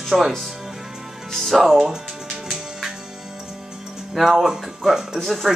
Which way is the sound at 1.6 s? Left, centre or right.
Centre.